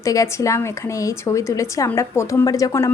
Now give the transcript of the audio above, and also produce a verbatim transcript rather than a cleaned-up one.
গেছিলাম, এখানে এই ছবি তুলেছি আমরা প্রথমবার যখন।